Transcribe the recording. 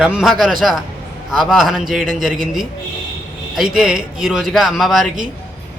బ్రహ్మకలశ ఆవాహనం చేయడం జరిగింది. అయితే ఈ రోజుగా అమ్మవారికి